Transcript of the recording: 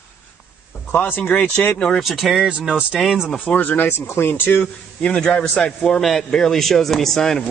Cloth's in great shape, no rips or tears and no stains, and the floors are nice and clean too. Even the driver's side floor mat barely shows any sign of